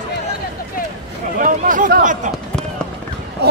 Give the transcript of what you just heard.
Šut, Mata!